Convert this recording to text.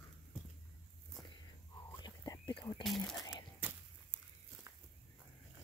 Ooh, look at that big old dandelion.